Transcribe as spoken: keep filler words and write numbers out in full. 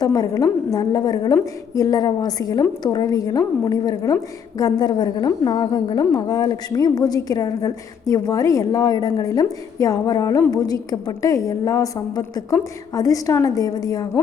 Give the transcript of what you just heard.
உத்தமர்களும் நல்லவர்களும் இல்லறவாசிகளும் துறவிகளும் முனிவர்களும் கந்தர்வர்களும் நாகங்களும் மகாலட்சுமியை பூஜிக்கிறார்கள். இவ்வாறு எல்லா இடங்களிலும் யாவராலும் பூஜிக்கப்பட்டு எல்லா சம்பத்துக்கும் அதிஷ்டான தேவதையாகவும்.